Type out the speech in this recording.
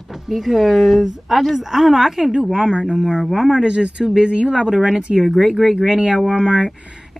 Because I don't know, I can't do Walmart no more. Walmart is just too busy. You liable to run into your great-great-granny at Walmart.